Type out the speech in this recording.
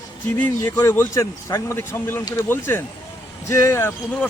তিনি ইয়ে করে বলছেন, সাংবাদিক সম্মেলন করে বলছেন যে পুনর্বাসন।